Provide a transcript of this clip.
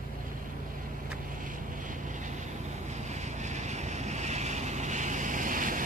(no speech)